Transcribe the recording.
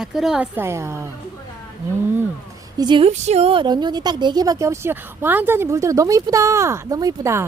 끌어왔어요. 이제 없이요. 런연이 딱 4개밖에 없이요. 완전히 물들어. 너무 이쁘다. 너무 이쁘다.